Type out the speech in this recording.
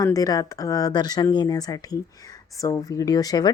मंदिरात दर्शन घेण्यासाठी. So video शेवट.